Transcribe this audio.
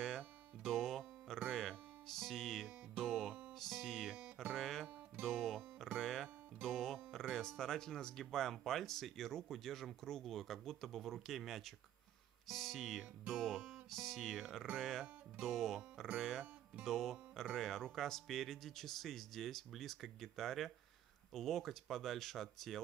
Ре, до, ре, си, до, си, ре, до, ре, до, ре. Старательно сгибаем пальцы и руку держим круглую, как будто бы в руке мячик. Си, до, си, ре, до, ре, до, ре. Рука спереди, часы здесь, близко к гитаре, локоть подальше от тела.